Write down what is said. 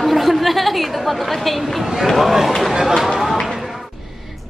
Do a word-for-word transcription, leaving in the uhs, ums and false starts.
Corona gitu foto pakai ini.